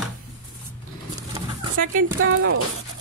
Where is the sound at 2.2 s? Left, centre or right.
Right.